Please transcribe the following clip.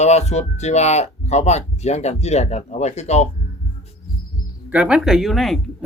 แต่ว่าชุดที่ว่าเขามาเถียงกันที่แรกกันเอาไว้คือเก่า ก็มันก็อยู่ใน